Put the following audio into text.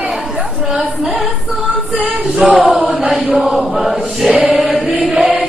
Красное солнце, жжёное, щедрый.